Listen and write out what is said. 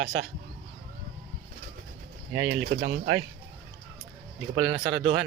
Asa. Yan yung likod ng, ay, hindi ko pala nasaraduhan.